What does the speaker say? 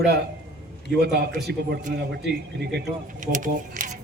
కూడా యువత ఆకర్షింపబడుతుంది కాబట్టి క్రికెట్, ఖోఖో.